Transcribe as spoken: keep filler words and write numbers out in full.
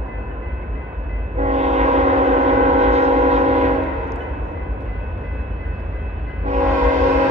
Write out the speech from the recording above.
(no speech)